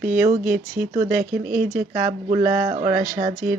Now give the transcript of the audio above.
পেয়েও গেছি। তো দেখেন এই যে কাপগুলা ওরা সাজিয়ে।